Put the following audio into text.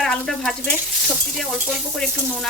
আলুটা ভাজবে, সবজিতে অল্প অল্প করে একটু নুন।